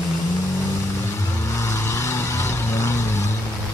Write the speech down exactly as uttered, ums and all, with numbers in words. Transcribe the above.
(no speech)